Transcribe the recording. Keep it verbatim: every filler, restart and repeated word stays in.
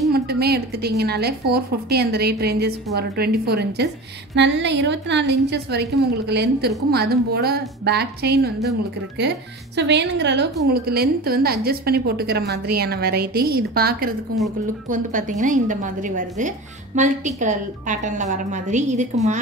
மட்டுமே எடுத்துட்டிங்கனாலே four fifty அந்த rate ரேஞ்சஸ்க்கு வரும். Twenty four inches நல்ல இருபத்தி நாலு இன்ச்சஸ் வரைக்கும் உங்களுக்கு லென்த் இருக்கும். அதுவும் போல் பேக் செயின் வந்து உங்களுக்கு இருக்குது. ஸோ வேணுங்கிற அளவுக்கு உங்களுக்கு லென்த் வந்து அட்ஜஸ்ட் பண்ணி போட்டுக்கிற மாதிரியான வெரைட்டி. இது பார்க்குறதுக்கு உங்களுக்கு லுக் வந்து பார்த்தீங்கன்னா இந்த மாதிரி வருது, மல்டி கலர் பேட்டர்னில் வர மாதிரி. இதுக்கு மா.